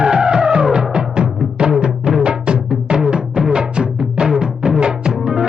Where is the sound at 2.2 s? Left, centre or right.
Right.